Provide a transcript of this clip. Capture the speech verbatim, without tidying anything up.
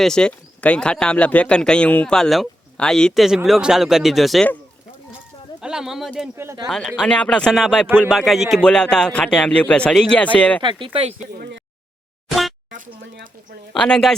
છે કઈ ખાટા આંબલા ફેંકન કઈ હું ઉપાડ લઉં. આ હિતેશ બ્લોગ ચાલુ કરી દીધો છે. અને- અને આપણા સનાભાઈ ફૂલ બાકાજી કી બોલાવતા ખાટે આંબલી ઉપર સડી ગયા છે. અને ગાઈસ.